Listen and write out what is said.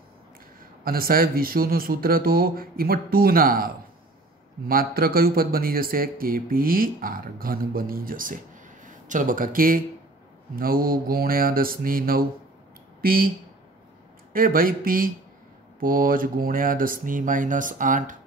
અને સાહેબ, વિષુવનું સૂત્ર તો એમાં ટુ ના આવે, માત્ર કયું પદ બની જશે? કેપી આર ઘન બની જશે. ચલો બકા, કે 9 ગુણ્યા 10ની 9, પી, એ ભાઈ પી 5 ગુણ્યા 10ની -8.